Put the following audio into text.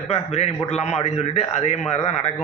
இப்போ பிரியாணி போட்டுடலாமா அப்படின்னு சொல்லிட்டு அதே மாதிரி தான் நடக்கும்.